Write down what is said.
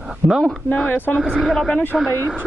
Não? Não, eu só não consegui relar o pé no chão, daí.